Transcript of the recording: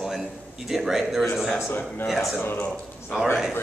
And you did, right? There was no hassle? No hassle at all. All right.